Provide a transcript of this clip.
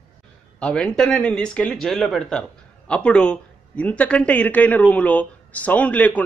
ఆ వెంటనే నేను తీసుకెళ్లి జైల్లో పెడతారు. అప్పుడు ఇంతకంటే ఇరుకైన రూములో సౌండ్ లేకుండా.